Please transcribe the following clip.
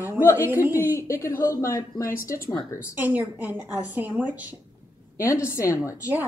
Well, it could hold my stitch markers. And a sandwich. And a sandwich. Yeah.